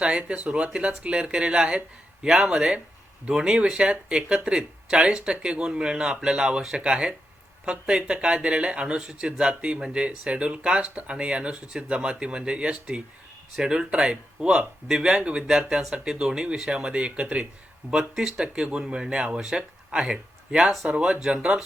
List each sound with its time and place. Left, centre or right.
0.0 s speech: centre
17.9 s speech: centre